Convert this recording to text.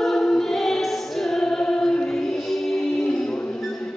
Mystery.